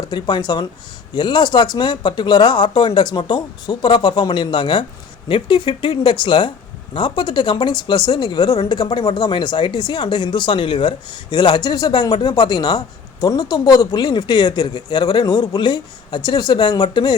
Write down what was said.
3.7. எல்லா ஸ்டாக்ஸுமே பர்டிகுலராக auto index மட்டும் சூப்பராக பர்ஃபார்ம் பண்ணியிருந்தாங்க. Nifty 50 இண்டெக்ஸில் 48 companies plus. இன்றைக்கி வெறும் ரெண்டு கம்பெனி மட்டும் தான் minus, ITC and Hindustan Unilever. இதில் ஹெச்டிஎஃப்சி பேங்க் மட்டுமே பார்த்தீங்கன்னா 99 புள்ளி நிஃப்டி ஏற்றிருக்கு. ஏறக்குறைய 100 புள்ளி ஹெச்டிஎஃப்சி பேங்க் மட்டுமே.